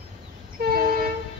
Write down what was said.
(no speech)